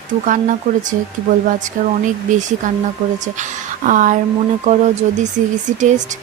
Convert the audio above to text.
কান্না করেছে কি বলবো, আজকে আর অনেক বেশি কান্না করেছে। আর মনে করো যদি সিবিসি টেস্ট।